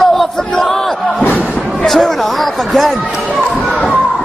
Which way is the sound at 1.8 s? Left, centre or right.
Centre.